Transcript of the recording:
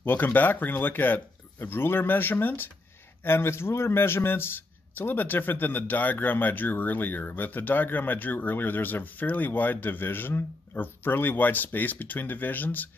Welcome back. We're going to look at a ruler measurement. And with ruler measurements, it's a little bit different than the diagram I drew earlier. With the diagram I drew earlier, there's a fairly wide division or fairly wide space between divisions.